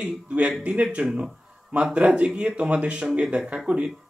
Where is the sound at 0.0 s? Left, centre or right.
Right.